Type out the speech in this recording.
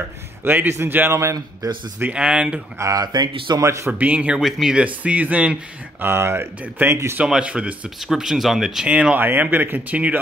Ladies and gentlemen, this is the end. Thank you so much for being here with me this season. Thank you so much for the subscriptions on the channel. I am going to continue to